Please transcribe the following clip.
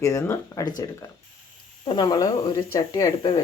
ഇതൊന്ന് അടിച്ചെടുക്കാം. അപ്പോൾ നമ്മൾ ഒരു ചട്ടി അടുപ്പിൽ.